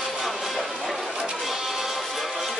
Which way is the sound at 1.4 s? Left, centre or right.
Centre.